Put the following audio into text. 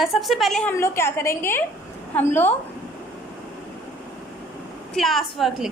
सबसे पहले हम लोग क्या करेंगे, हम लोग क्लास वर्क।